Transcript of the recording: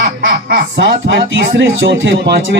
साथ में तीसरे चौथे पांचवें।